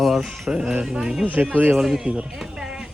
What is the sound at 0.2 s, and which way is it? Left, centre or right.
Music, centre.